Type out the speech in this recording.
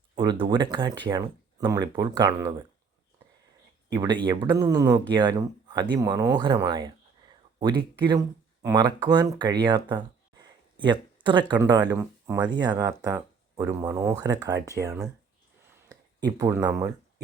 ഒരു ദൂരക്കാഴ്ചയാണ് നമ്മളിപ്പോൾ കാണുന്നത്. ഇവിടെ എവിടെ നിന്ന് നോക്കിയാലും അതിമനോഹരമായ, ഒരിക്കലും മറക്കുവാൻ കഴിയാത്ത, എത്ര കണ്ടാലും മതിയാകാത്ത ഒരു മനോഹര കാഴ്ചയാണ് ഇപ്പോൾ നമ്മൾ.